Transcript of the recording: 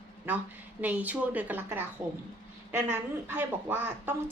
เนาะในช่วงเดือนกรกฎาคม ดังนั้นไพ่บอกว่าต้อง